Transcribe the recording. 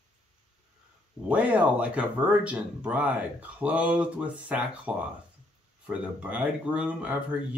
Wail like a virgin bride clothed with sackcloth for the bridegroom of her